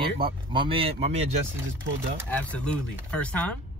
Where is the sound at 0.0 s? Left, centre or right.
Centre.